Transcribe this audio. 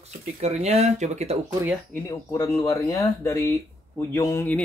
Speakernya coba kita ukur ya. Ini ukuran luarnya dari ujung ini.